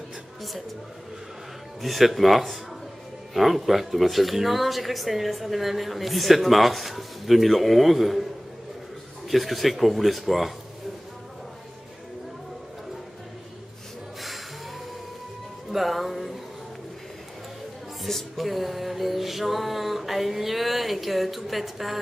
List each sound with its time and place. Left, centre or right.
1.8 s speech: centre
9.3 s speech: centre
15.7 s speech: centre
18.0 s speech: centre